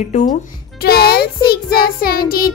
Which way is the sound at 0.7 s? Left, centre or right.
Left.